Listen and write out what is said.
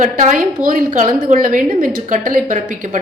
கட்டாயம் போரில் கலந்து கொள்ள வேண்டும் என்று கட்டளை பிறப்பிக்கப்பட்டது.